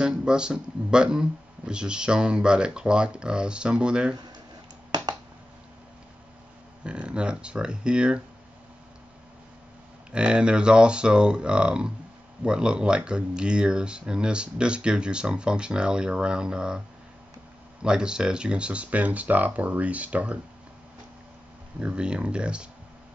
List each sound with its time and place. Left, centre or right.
0.0 s speech: right
6.8 s speech: right
10.1 s speech: right
17.8 s speech: right
21.7 s speech: right